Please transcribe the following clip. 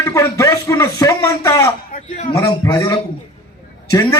పెట్టుకొని దోసుకున్న సొమ్మంతా మనం ప్రజలకు చెందే.